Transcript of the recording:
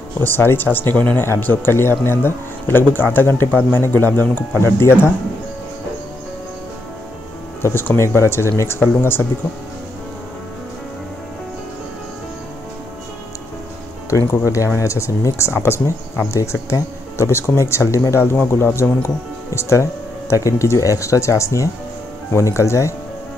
और सारी चाशनी को इन्होंने एब्जॉर्ब कर लिया अपने अंदर। तो लगभग आधा घंटे बाद मैंने गुलाब जामुन को पलट दिया था। तो अब इसको मैं एक बार अच्छे से मिक्स कर लूँगा सभी को। तो इनको कर लिया मैंने अच्छे से मिक्स आपस में, आप देख सकते हैं। तो अब इसको मैं एक छलनी में डाल दूँगा गुलाब जामुन को इस तरह, ताकि इनकी जो एक्स्ट्रा चाशनी है वो निकल जाए।